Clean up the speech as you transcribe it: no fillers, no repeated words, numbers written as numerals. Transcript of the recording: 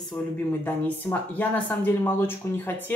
Свой любимый Даниссимо. Я на самом деле молочку не хотела.